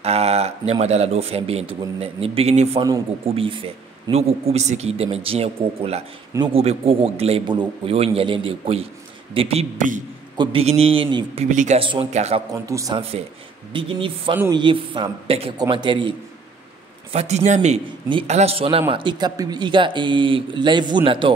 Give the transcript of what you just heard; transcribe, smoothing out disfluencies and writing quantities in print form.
Aa, ne ma da la n'o fɛn bɛ yen tuguni dɛ. Ni Bigini faniw ko k'u b'i fɛ, n'u ko k'u bɛ se k'i dɛmɛ diɲɛ ko o ko la, n'u k'u bɛ ko o ko dilan i bolo, o y'o ɲɛlen de ye koyi. Depuis bi ko Bigini ye nin publication kɛ a ka compte sanfɛ, Bigini faniw ye fan bɛɛ kɛ commentaire ye. Fati Ɲame, ni Ala sɔnna ma, i ka live natɔ.